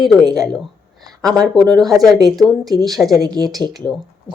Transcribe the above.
রয়ে গেল। আমার 15,000 বেতন 30,000-এ গিয়ে ঠেকল।